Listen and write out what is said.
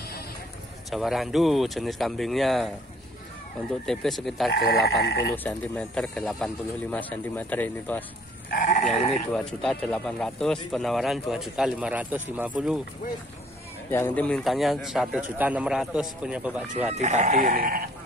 Jawa Randu jenis kambingnya. Untuk TP sekitar 80 cm, 85 cm ini bos. Yang ini 2.800.000, penawaran 2.550.000. Yang ini mintanya 1.600.000 punya Bapak Juhadi tadi ini.